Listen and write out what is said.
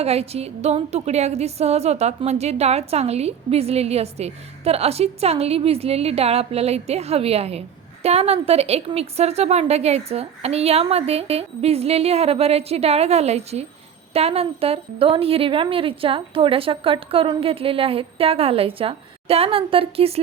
बघायची, दोन तुकडे अगदी सहज होतात, म्हणजे डाळ चांगली भिजलेली असते. तर अशीच चांगली भिजलेली डाळ आपल्याला इथे हवी आहे. त्यानंतर एक मिक्सरचं भांडं घ्यायचं आणि यामध्ये भिजलेली हरभऱ्याची डाळ घालायची. त्यानंतर दोन हिरव्या मिरच्या थोड्याशा कट करून घेतलेल्या आहेत त्या घालायच्या. त्यानंतर.